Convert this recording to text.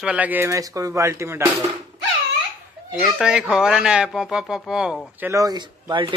वाला गेम है, इसको भी बाल्टी में डालो। ये तो एक हॉर्न है, पोपो पोपो। चलो इस बाल्टी।